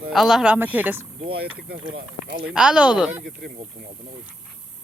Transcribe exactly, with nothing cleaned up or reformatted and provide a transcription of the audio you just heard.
Allah rahmet eylesin. Dua ettikten sonra alayım. Al oğlum. Alayım getireyim koltuğumun altına koyayım.